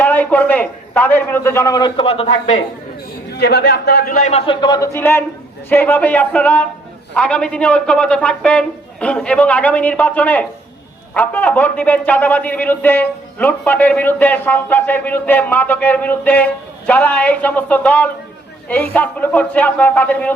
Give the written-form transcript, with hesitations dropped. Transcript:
যারাই করবে তাদের বিরুদ্ধে জনগণ ঐক্যবদ্ধ থাকবে। যেভাবে আপনারা জুলাই মাস ঐক্যবদ্ধ ছিলেন, সেইভাবেই আপনারা আগামী দিনে ঐক্যবদ্ধ থাকবেন এবং আগামী নির্বাচনে আপনারা ভোট দিবেন চাঁদাবাজির বিরুদ্ধে, লুটপাটের বিরুদ্ধে, সন্ত্রাসের বিরুদ্ধে, মাদকের বিরুদ্ধে। যারা এই সমস্ত দল এই কাজগুলো করছে, আপনারা তাদের বিরুদ্ধে।